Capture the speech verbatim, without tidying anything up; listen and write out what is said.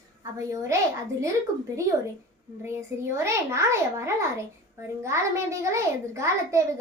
அவையோரே, அதிலிருக்கும் பெரியோரே, இன்றைய சிறியோரே, நாளைய வரலாறே, வருங்கால மேதைகளே, எதிர்கால தேவைகள்.